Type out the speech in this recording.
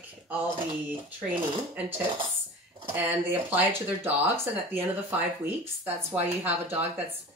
All the training and tips, and they apply it to their dogs. And at the end of the 5 weeks, that's why you have a dog that's